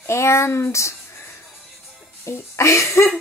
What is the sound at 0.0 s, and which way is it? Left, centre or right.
Speech, left.